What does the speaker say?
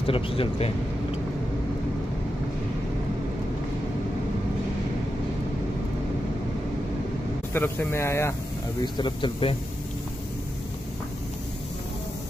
तरफ से चलते हैं। इस तरफ से मैं आया, अभी इस तरफ चलते हैं।